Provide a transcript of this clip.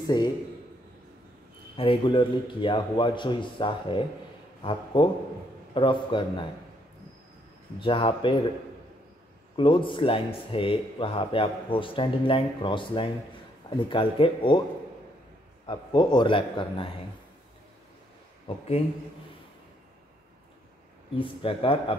से रेगुलरली किया हुआ जो हिस्सा है आपको रफ करना है। जहाँ पे क्लोज लाइंस है वहाँ पे आपको standing line, cross line निकाल के वो आपको ओवरलैप करना है। ओके, इस प्रकार।